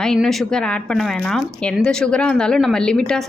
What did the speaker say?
இன்னும் sugar add பண்ண வேணாம். எந்த சுகராக இருந்தாலும் நம்ம லிமிட்டாக.